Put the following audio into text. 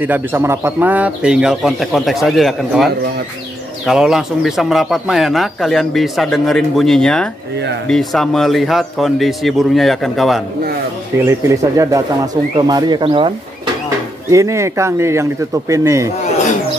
Tidak bisa merapat mah, tinggal kontak-kontak saja ya kan kawan. Benar banget. Kalau langsung bisa merapat mah enak, kalian bisa dengerin bunyinya, bisa melihat kondisi burungnya ya kan kawan. Pilih-pilih saja, datang langsung kemari ya kan kawan. Ini Kang nih yang ditutupin nih.